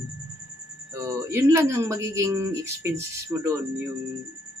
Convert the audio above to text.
So, yun lang ang magiging expenses mo doon, yung